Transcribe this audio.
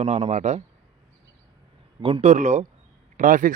ఉన్నాం అన్నమాట. గుంటూరులో ట్రాఫిక్.